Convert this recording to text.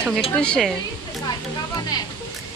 저게 끝이에요.